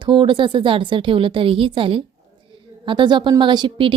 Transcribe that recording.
थोडंसं असं जाडसर ठेवलं तरीही चालेल. आता जो आपण मगाशी पीठ